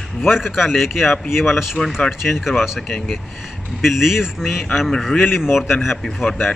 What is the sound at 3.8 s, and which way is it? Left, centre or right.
Speech, centre.